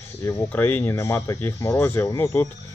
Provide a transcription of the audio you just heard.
І в Україні нема таких морозів. Ну, тут.